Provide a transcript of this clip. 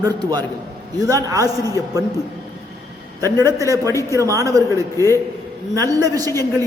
உணர்த்துவார்கள். இதுதான் ஆசிரிய பண்பு. தன்னிடத்தில் படிக்கிற மாணவர்களுக்கு நல்ல விஷயங்கள்.